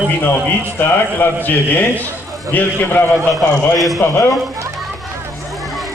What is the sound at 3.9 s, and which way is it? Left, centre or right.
Speech, left.